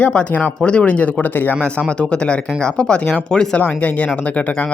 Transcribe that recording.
பார்த்தீங்கன்னா பொழுது விடிஞ்சது கூட தெரியாமல் செம தூக்கத்தில் இருக்காங்க. அப்போ பார்த்தீங்கன்னா போலீஸ் எல்லாம் அங்கே அங்கேயே நடந்துக்கிட்டு இருக்காங்க.